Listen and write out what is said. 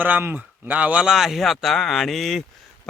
राम गावाला आहे आता आणि.